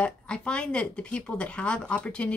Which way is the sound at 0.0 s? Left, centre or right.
Centre.